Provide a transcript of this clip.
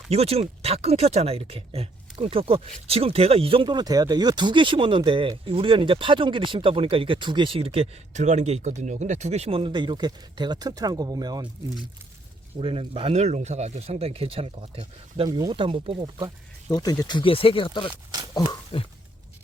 이거 지금 다 끊겼잖아, 이렇게. 예. 끊겼고 지금 대가 이 정도는 돼야 돼. 이거 두 개 심었는데 우리가 이제 파종기를 심다 보니까 이렇게 두 개씩 이렇게 들어가는 게 있거든요. 근데 두 개 심었는데 이렇게 대가 튼튼한 거 보면 올해는 마늘 농사가 아주 상당히 괜찮을 것 같아요. 그 다음에 요것도 한번 뽑아볼까? 요것도 이제 두 개, 세 개가 떨어져. 어휴, 예.